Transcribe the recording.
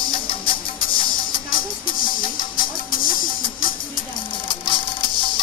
कागज के टुकड़े और फलों के छिलके कूड़ेदान में डालिए।